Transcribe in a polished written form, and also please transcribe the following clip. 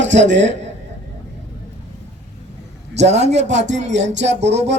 अर्थाने जरांगे पाटील यांच्या बरोबर.